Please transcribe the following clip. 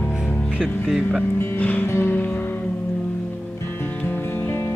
Che tipa.